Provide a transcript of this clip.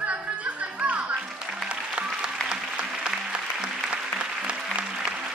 Applaudir très fort.